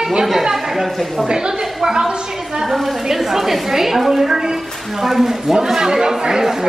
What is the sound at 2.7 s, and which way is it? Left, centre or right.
A woman's voice, centre.